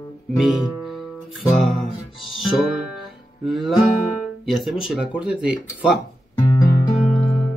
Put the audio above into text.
Mi, fa, sol, la. Y hacemos el acorde de fa.